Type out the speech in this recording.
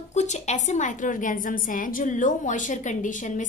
कुछ ऐसे micro organisms हैं जो low moisture condition में